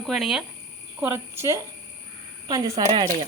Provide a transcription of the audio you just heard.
നമുക്ക് വേണമെങ്കിൽ കുറച്ച് പഞ്ചസാര ആഡ് ചെയ്യാം.